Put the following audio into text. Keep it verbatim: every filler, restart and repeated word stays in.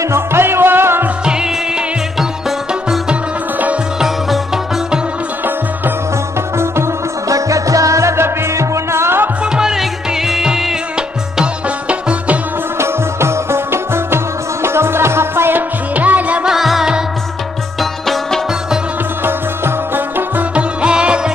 نو ایوان شي. ځکه چاره د بې ګناه په مرګ دی. دومره خفه یم شیرعالمه.